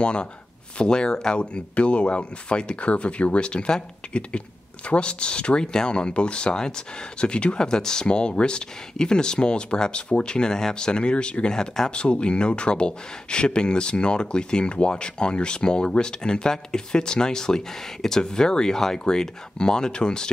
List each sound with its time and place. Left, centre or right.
0.0 s speech: left
11.9 s speech: left